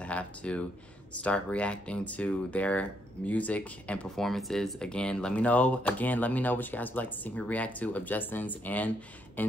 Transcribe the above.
I have to start reacting to their music and performances again. Let me know what you guys would like to see me react to of Justin's and